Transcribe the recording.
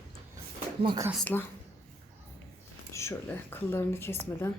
Makasla şöyle kıllarını kesmeden.